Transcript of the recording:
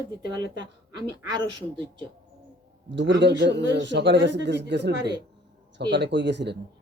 দিতে পারলে তা আমি আরো সৌন্দর্য। দুপুর আমি সকালে শনিবারে যদি দিতে গেছিলেন কই? পারে। সকালে কই গেছিলেন?